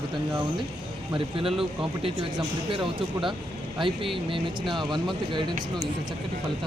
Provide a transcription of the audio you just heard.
అద్భుతంగా ఉంది. మరి పిల్లలు competitive exam prepare అవుతూ కూడా ఐపీ మేము ఇచ్చిన 1 మంత్ గైడెన్స్లో ఇంత చక్కటి ఫలితాలు.